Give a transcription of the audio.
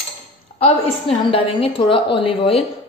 अब इसमें हम डालेंगे थोड़ा ऑलिव ऑयल।